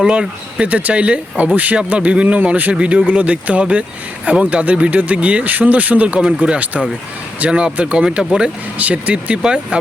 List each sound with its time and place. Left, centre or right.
0.0 s speech: centre
2.7 s speech: centre